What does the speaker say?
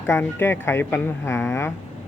การแก้ไขปัญหา